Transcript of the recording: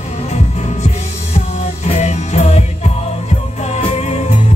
Chim ta trên trời cao trong mây.